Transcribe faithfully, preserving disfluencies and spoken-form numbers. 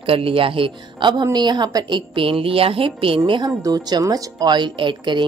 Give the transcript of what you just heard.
कर लिया है। अब हमने यहाँ पर एक पेन लिया है। पेन में हम दो चम्मच ऑयल ऐड करेंगे।